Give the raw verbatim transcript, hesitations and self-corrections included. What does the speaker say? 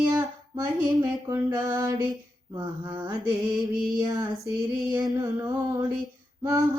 ಮಹಿಮೆ ಕೊಂಡಾಡಿ, ಮಹಾದೇವಿಯ ಸಿರಿಯನು ನೋಡಿ. ಮಹಾ.